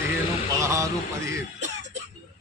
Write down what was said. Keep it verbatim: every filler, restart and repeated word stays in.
పదిహేను పదహారు పదిహేడు.